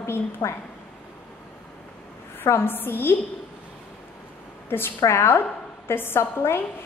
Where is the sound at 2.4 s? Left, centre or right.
Left.